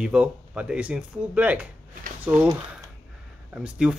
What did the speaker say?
Evil, but that is in full black. So I'm still